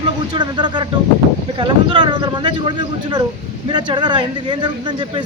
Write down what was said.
కూర్చోవడం ఎంతవరకు కరెక్ట్? మీ కళ్ళ ముందు 200 మంది వచ్చి రోడ్డు మీద కూర్చున్నారు. మీరు వచ్చి అడగరా ఎందుకు ఏం జరుగుతుందని చెప్పేసి?